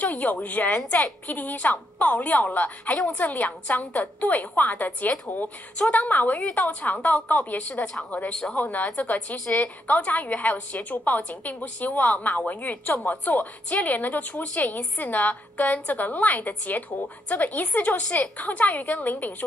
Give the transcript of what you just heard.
就有人在 PTT 上爆料了，还用这两张的对话的截图，说当马文玉到场到告别式的场合的时候呢，这个其实高嘉瑜还有协助报警，并不希望马文玉这么做。接连呢就出现疑似呢跟这个 LINE 的截图，这个疑似就是高嘉瑜跟林秉枢。